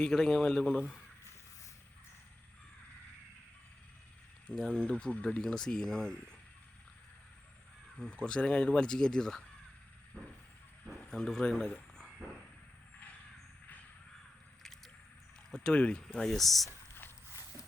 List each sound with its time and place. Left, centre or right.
0.0 s speech: centre
4.4 s speech: centre
7.9 s speech: centre
11.1 s speech: centre
15.5 s speech: centre
16.6 s a sound: left